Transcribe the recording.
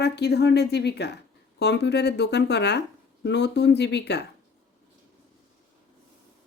কী ধরনের জীবিকা? কম্পিউটারের দোকান করা নতুন জীবিকা।